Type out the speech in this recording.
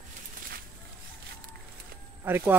Ari ko.